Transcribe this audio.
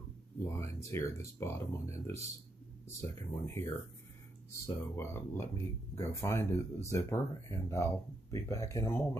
lines here, this bottom one and this second one here. So let me go find a zipper and I'll be back in a moment.